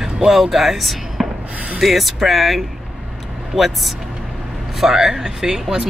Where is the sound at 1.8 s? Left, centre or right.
Centre.